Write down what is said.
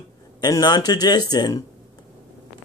and non-tradition.